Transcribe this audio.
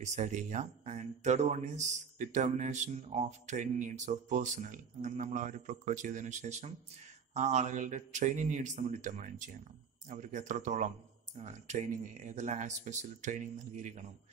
Decide ചെയ്യുക. And third one is determination of training needs of personnel. അങ്ങനെ നമ്മൾ അവരെ പ്രൊക്യൂർ ചെയ്തതിന് ശേഷം ആ ആളുകളുടെ ട്രെയിനിങ് നീഡ്സ് നമ്മൾ ഡിറ്റർമൈൻ ചെയ്യണം. അവർക്ക് എത്രത്തോളം ട്രെയിനിങ്, ഏതെല്ലാം ആസ്പെക്ട്സിൽ ട്രെയിനിങ് നൽകിയിരിക്കണം.